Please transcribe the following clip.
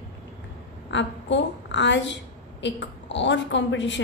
आपको आज एक और कंपटीशन।